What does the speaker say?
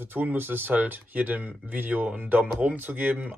Ihr tun müsst, ist halt hier dem Video einen Daumen nach oben zu geben.